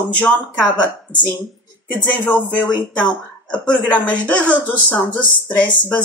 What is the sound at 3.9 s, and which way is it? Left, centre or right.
Speech, left.